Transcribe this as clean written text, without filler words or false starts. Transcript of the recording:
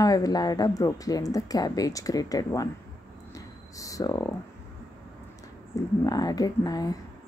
Now I will add a broccoli and the cabbage grated one. So we'll add it now.